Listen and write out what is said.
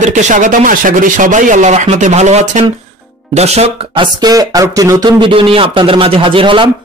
আপনাদেরকে স্বাগতম। আশা করি সবাই আল্লাহর রহমতে ভালো আছেন। দর্শক, আজকে আরেকটি নতুন ভিডিও নিয়ে আপনাদের মাঝে হাজির হলাম।